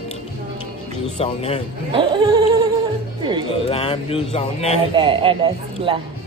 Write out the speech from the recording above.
Juice on that. The lime juice on that. Add that splash.